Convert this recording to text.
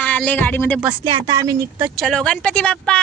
आले, गाडीमध्ये बसले, आता आम्ही निघतो. चलो, गणपती बाप्पा.